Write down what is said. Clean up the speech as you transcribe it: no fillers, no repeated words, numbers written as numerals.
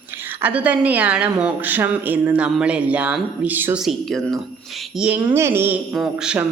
അതുതന്നെയാണ് മോക്ഷം എന്ന് നമ്മളെല്ലാം വിശ്വസിക്കുന്നു. എങ്ങനെ മോക്ഷം?